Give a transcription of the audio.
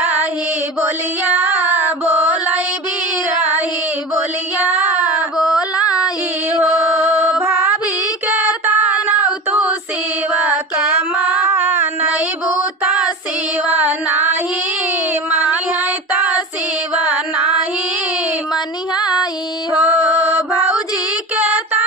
ही बोलिया बोलाई बिराही बोलिया बोलाई हो। भाभी के तानौ तू शिव के मानई बूता शिव नाही मानी है ता शिव नाही मनिहाई हो। भौजी के।